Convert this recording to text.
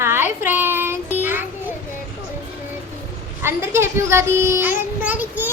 Hi friends, అందరికీ happy Ugadi. అందరికీ.